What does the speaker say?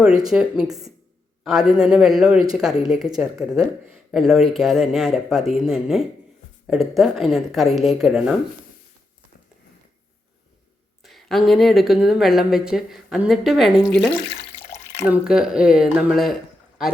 ഒഴിച്ച് മിക്സ് ആദ്യം തന്നെ വെള്ളം ഒഴിച്ച് കറിയിലേക്ക് ചേർക്കരുത്. വെള്ളം ഒഴിക്കാതെ തന്നെ അരപ്പ് അതിൽ നിന്ന് തന്നെ എടുത്ത് അതിനകത്ത് കറിയിലേക്ക് ഇടണം. അങ്ങനെ എടുക്കുന്നതും വെള്ളം വെച്ച് എന്നിട്ട് വേണമെങ്കിൽ നമുക്ക് നമ്മൾ.